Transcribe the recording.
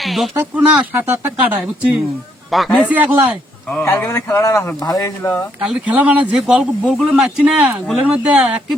10টা না 7-8টা কাটায়, বুঝছি? মেসি একলাই। কালকে মানে খেলাটা ভালো হয়েছিল। কালকে খেলা মানে যে বলগুলো মারছি না গোলের মধ্যে।